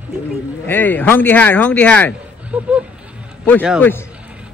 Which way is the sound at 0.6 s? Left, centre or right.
Centre.